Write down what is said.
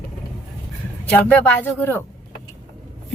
Jambe bajo guru.